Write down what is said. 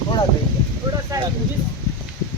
થોડા થઈ ગયા. થોડા સાહેબ.